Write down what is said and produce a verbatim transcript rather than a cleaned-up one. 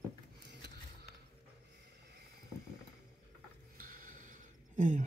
Yeah.